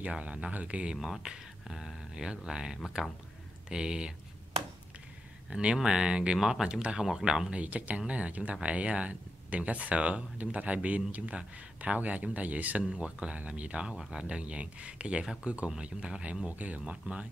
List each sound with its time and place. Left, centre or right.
0.0 s speech: right
1.0 s speech: centre
5.5 s speech: right
7.5 s speech: right
12.8 s speech: centre